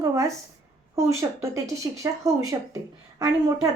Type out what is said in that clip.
होऊ शकतो, त्याची शिक्षा होऊ शकते आणि मोठा.